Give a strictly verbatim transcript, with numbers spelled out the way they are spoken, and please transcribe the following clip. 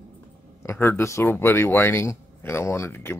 I heard this little buddy whining, and I wanted to give